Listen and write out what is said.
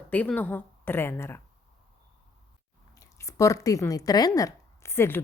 Спортивного тренера. Спортивний тренер – це